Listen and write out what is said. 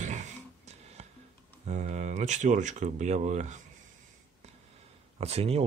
На четверочку я бы оценил.